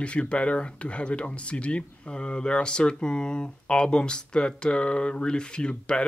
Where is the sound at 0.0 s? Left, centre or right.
Left.